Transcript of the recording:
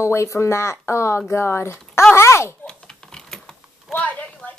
Away from that. Oh, God. Oh, hey! Why, don't you like